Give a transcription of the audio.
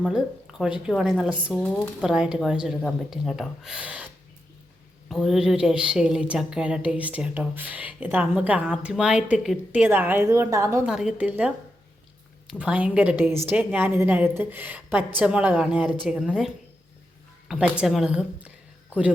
നമ്മൾ കുഴയ്ക്കുവാണെങ്കിൽ നല്ല സൂപ്പറായിട്ട് കുഴച്ചെടുക്കാൻ പറ്റും കേട്ടോ. ഒരു രക്ഷയില്ല ഈ ചക്കയുടെ ടേസ്റ്റ് കേട്ടോ. ഇത് നമുക്ക് ആദ്യമായിട്ട് കിട്ടിയതായതുകൊണ്ടാണോന്നറിയത്തില്ല, ഭയങ്കര ടേസ്റ്റ്. ഞാനിതിനകത്ത് പച്ചമുളകാണ് അരച്ചേക്കുന്നത്. പച്ചമുളകും.